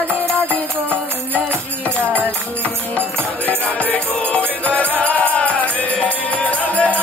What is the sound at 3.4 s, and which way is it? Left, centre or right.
Music, left.